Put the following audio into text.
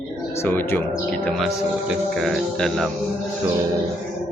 So jom kita masuk dekat dalam. So.